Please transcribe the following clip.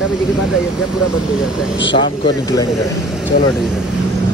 बजे के बाद अयोध्या पूरा बंद हो जाता है। शाम को निकलेंगे। चलो ठीक है।